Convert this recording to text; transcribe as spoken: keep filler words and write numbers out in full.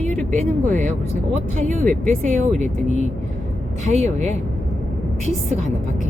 타이어를 빼는 거예요. 그래서 내가 어, 타이어 왜 빼세요? 이랬더니 타이어에 피스가 하나 박혀.